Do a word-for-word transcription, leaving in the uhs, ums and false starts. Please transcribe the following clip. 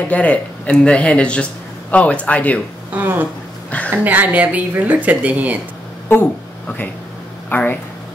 Get it. And the hint is just, oh, it's I do. Mm. I, I never even looked at the hint. Ooh, okay. All right.